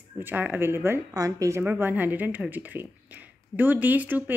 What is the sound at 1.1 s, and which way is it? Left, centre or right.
Speech, right.